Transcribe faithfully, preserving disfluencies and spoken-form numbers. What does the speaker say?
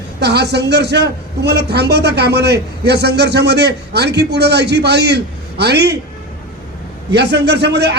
तर हा संघर्ष तुम्हाला थांबवता कामा नये. या संघर्षामध्ये आणखी पुढे जायची पाळी येईल आणि या संघर्षामध्ये.